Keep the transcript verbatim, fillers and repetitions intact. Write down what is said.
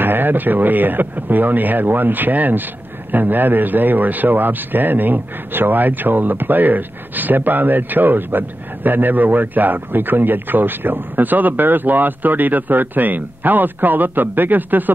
I had to. We, uh, we only had one chance, and that is they were so outstanding. So I told the players, step on their toes, but that never worked out. We couldn't get close to them. And so the Bears lost thirty to thirteen. Halas called it the biggest disappointment.